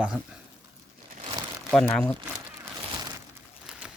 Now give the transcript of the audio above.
ครับ ป้อนน้ำครับ